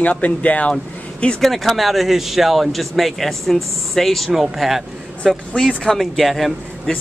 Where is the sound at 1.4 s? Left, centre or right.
Centre.